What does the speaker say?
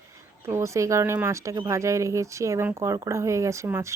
তো সেই কারণে মাছটাকে ভাজায় রেখেছি, একদম কড়কড়া হয়ে গেছে মাছ।